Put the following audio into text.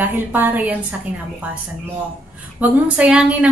Dahil para yan sa kinabukasan mo. Huwag mong sayangin ang